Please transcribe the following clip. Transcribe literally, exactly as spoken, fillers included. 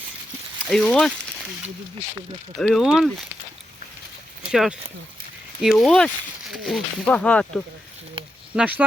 І ось, Буду бігти вже. І он. Щас. І ось, о, багато. Нашла.